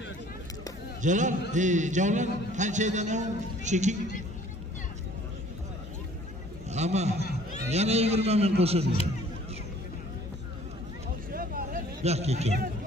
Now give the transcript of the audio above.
Jalol, Javlon qancha edi anavi cheking? Ama yana 20 ming qo'shildi. Bu yoqqa kel.